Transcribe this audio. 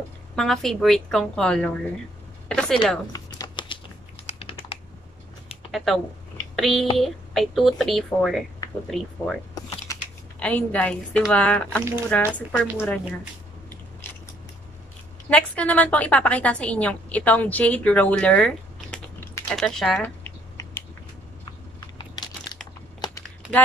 Mga favorite kong color. Ito sila. Ito, 3, ay 2, 3, 4. 2, 3, 4. Ayun guys, di ba? Ang mura, super mura niya. Next ko naman pong ipapakita sa inyo itong Jade Roller. Ito siya.